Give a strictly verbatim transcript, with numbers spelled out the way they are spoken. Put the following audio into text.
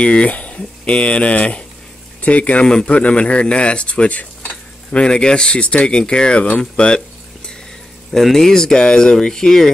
Here, and uh, taking them and putting them in her nest, which, I mean, I guess she's taking care of them, but then these guys over here.